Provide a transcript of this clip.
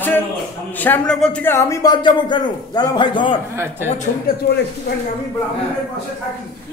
শ্যামনগর থেকে আমি বাদ যাবো কেন? দাদা ভাই ধর আমার ছবিটা তোল একটুখানি, আমি ব্রাহ্মণের পাশে থাকি।